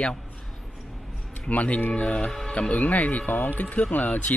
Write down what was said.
Màn hình cảm ứng này thì có kích thước là 9.